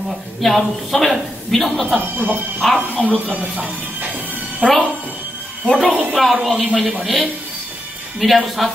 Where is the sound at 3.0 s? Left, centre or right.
Left.